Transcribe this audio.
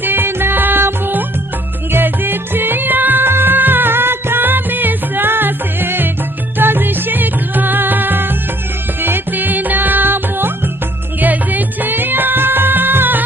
Tinamu ngezitia kabisa sitazishika. Fitinamu ngezitia.